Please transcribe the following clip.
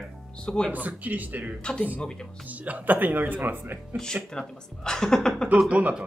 すごい今すっきりしてる。縦に伸びてます。縦に伸びてますね。シュッてなってます今。どうなってます？